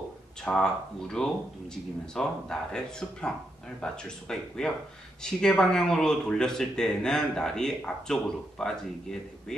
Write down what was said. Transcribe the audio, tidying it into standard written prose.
좌우로 움직이면서 날의 수평을 맞출 수가 있고요. 시계 방향으로 돌렸을 때에는 날이 앞쪽으로 빠지게 되고요.